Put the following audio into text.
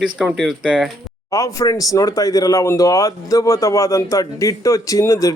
Discount ಇರುತ್ತೆ. ಆ friends, ನೋಡ್ತಾ ಇದ್ದೀರಲ್ಲ, ಒಂದು ಅದ್ಭುತವಾದಂಥ ಡಿಟ್ಟೋ ಚಿನ್ನದ.